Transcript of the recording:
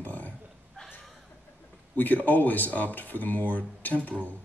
By. We could always opt for the more temporal.